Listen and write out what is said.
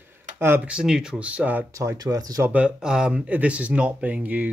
Because the neutral's tied to earth as well, but this is not being used.